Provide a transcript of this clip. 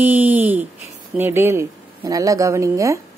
நெடில். நல்லா கவனிங்க.